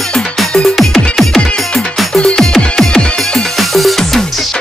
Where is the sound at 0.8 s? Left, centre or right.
Centre.